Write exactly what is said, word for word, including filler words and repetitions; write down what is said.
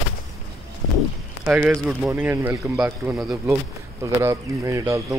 Hi guys, good morning and welcome back to another vlog. अगर आप मैं ये डालता हूँ।